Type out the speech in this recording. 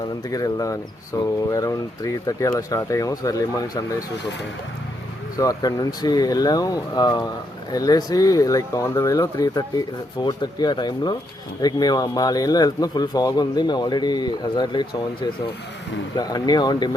అనంతగిరి వెళ్దామని. So around 3:30 అలా start అయ్యాము. So early morning sun rise చూసొద్దాం. So అక్కడ నుంచి వెళ్ళాము. వెళ్ళేసి like on the వేలో 3:30, 4:30 ఆ టైంలో లైక్ మేము మా లేన్లో వెళ్తున్నాం. ఫుల్ ఫాగ్ ఉంది. మేము already hazard lights on చేసాం, ఇట్లా అన్నీ ఆన్.